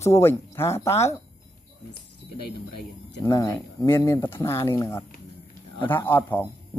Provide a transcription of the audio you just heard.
សួរវិញថាតើ សេចក្តីតម្រៃចិត្ត ហ្នឹងហើយមានប្រាថ្នានេះនឹងអត់? ថាអត់ផង។